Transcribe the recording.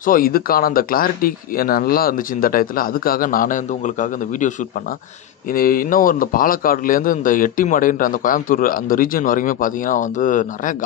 So இதுக்கான அந்த clarity நல்லா இருந்துச்சு இந்த டயத்தில். அதுக்காக நானே வந்து உங்களுக்காக இந்த வீடியோ ஷூட் பண்ணேன். இது இன்னும் ஒரு இந்த பாலக்காடுலேருந்து இந்த எட்டிமடைன்ற அந்த கோயம்புத்தூர் அந்த ரீஜன் வரைக்குமே பார்த்தீங்கன்னா வந்து நிறைய.